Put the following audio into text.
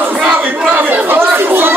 Правий, правий.